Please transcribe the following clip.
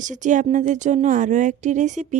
এসেছি আপনাদের জন্য আরও একটি রেসিপি।